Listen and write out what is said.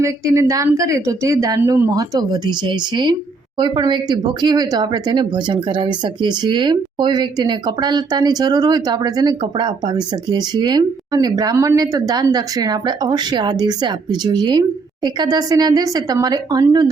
વ્યક્તિને દાન કરીએ તો તે દાનનું મહત્વ વધી જાય છે. કોઈ પણ વ્યક્તિ ભૂખી હોય તો આપણે તેને ભોજન કરાવી શકીએ છીએ. કોઈ વ્યક્તિને કપડાં લત્તાની જરૂર હોય તો આપણે તેને કપડાં અપાવી શકીએ છીએ. અને બ્રાહ્મણને તો દાન દક્ષિણા આપણે અવશ્ય આ દિવસે આપવી જોઈએ. એકાદશીના દિવસે તમારે અન્નનું